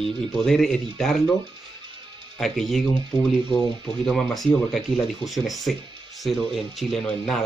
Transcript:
Y poder editarlo a que llegue un público un poquito más masivo, porque aquí la difusión es cero, cero en Chile no es nada.